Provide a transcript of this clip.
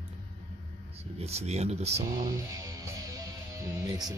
So he gets to the end of the song and makes it.